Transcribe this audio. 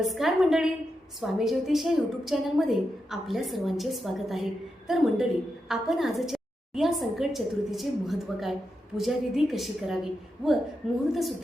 नमस्कार मंडळी, स्वामी ज्योतिष या यूट्यूब चॅनलमध्ये आपल्या सर्वांचे स्वागत आहे. तर मंडळी, आपण आजच्या या संकट चतुर्थीचे महत्त्व काय, पूजाविधी कशी करावी व मुहूर्त सुद्धा.